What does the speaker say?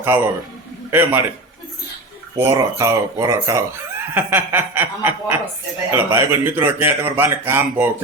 ખાવો હવે. એ મારે પોરો ખાવો, પોરો ખાવો. આમાં પોરો જ છે ભાઈ. એટલે ભાઈબંધ મિત્રો કે તમારા બાને કામ બહુ.